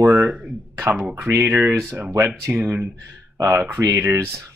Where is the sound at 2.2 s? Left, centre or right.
Right.